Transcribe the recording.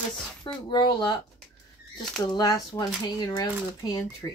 This fruit roll-up, just the last one hanging around in the pantry.